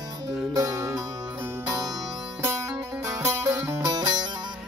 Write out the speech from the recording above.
Ben ağladım.